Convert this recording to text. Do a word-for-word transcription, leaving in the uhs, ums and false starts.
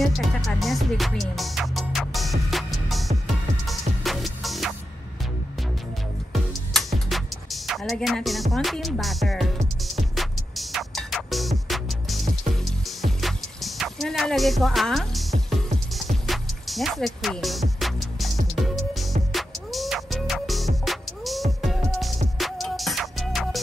At saka Nestle cream. Lalagyan natin ng konting butter. Ngayon lalagay ko ang Nestle cream.